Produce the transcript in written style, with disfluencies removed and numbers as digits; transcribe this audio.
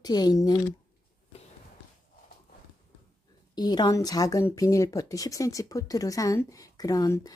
있는 이런 작은 비닐 포트 10cm 포트로 산 그런